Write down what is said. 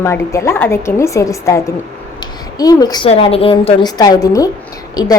ಮಾಡಿದ್ದೆಲ್ಲ ಅದಕ್ಕೆ ಸೇರಿಸ್ತಾ ಇದ್ದೀನಿ. ಈ ಮಿಕ್ಸ್ಚರ್ ನನಗೆ ಏನು ತೋರಿಸ್ತಾ ಇದ್ದೀನಿ. ಇದನ್ನು.